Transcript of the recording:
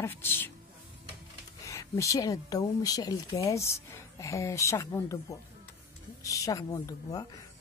عرفتش، ماشي على الضوء، ماشي على الغاز، ال charbon de bois، ال charbon de bois.